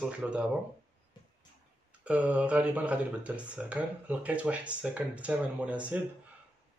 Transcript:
وصلت له دابا. غالبا غادي نبدل السكن. لقيت واحد السكن بثمن مناسب.